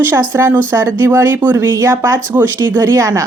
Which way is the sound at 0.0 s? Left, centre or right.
Right.